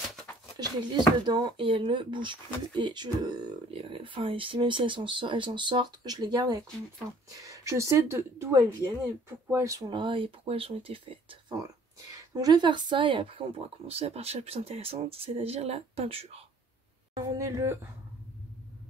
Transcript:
Je les glisse dedans et elles ne bougent plus. Et enfin, même si elles s'en sortent, je les garde avec. Enfin, je sais d'où elles viennent et pourquoi elles sont là et pourquoi elles ont été faites. Enfin voilà. Donc je vais faire ça et après on pourra commencer la partie la plus intéressante, c'est-à-dire la peinture. On est le